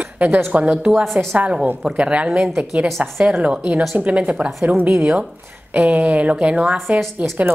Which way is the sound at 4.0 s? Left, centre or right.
Right.